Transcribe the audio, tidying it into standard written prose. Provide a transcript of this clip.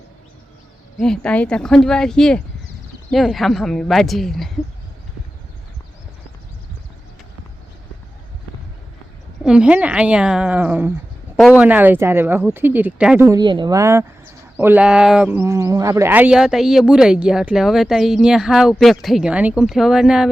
હે ત્યાં ત્યાં ખંજવાર હીએ જો હામ હામી બાજે ને. હે ને અહીંયા પવન આવે ચારે બાહુથી જરીક ટાઢું રહીએ ને વા ઓલા આપણે આર્યા હતા એ બુરાઈ ગયા, એટલે હવે ત્યાં ત્યાં હાવ પેક થઈ ગયો. આની કોમથી હવા ના આવે.